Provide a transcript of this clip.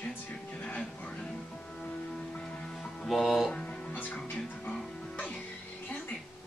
Chance here to get ahead of our enemy. Well, Let's go get the boat. Can I help you?